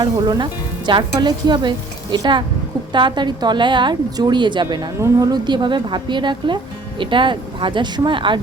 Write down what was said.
হলো না, যার ফলে কী হবে, এটা খুব তাড়াতাড়ি তলায় আর জড়িয়ে যাবে না। নুন হলুদ দিয়ে এভাবে ভাপিয়ে রাখলে এটা ভাজার সময় আর